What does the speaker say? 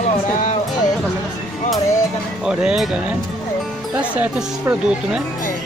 Colorau, é. Orégano. Orégano, né? É. Tá certo esses produtos, né? É.